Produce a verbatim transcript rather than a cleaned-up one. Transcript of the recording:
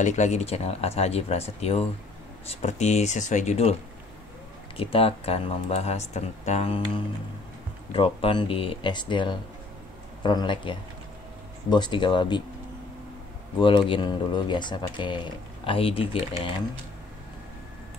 Balik lagi di channel Athaji Prasetyo. Seperti sesuai judul, kita akan membahas tentang dropan di S D L Ronlek ya, Bos tiga Wabi. Gue login dulu biasa pakai I D G M.